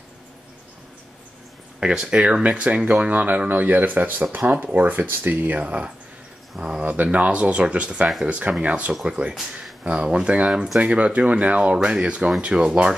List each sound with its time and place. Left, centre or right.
1.8 s speech: centre
6.5 s speech: centre
6.9 s speech: right